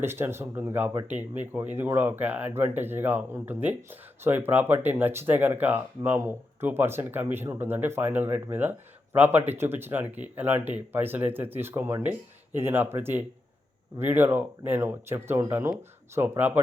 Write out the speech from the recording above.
Distance ఉంటుంది కాబట్టి మీకు ఇది కూడా ఒక అడ్వాంటేజ్గా ఉంటుంది. సో ఈ ప్రాపర్టీ నచ్చితే కనుక మేము 2% కమిషన్ ఉంటుందండి ఫైనల్ రేట్ మీద. ప్రాపర్టీ చూపించడానికి ఎలాంటి పైసలు అయితే తీసుకోమండి. ఇది నా ప్రతి వీడియోలో నేను చెప్తూ ఉంటాను. So property.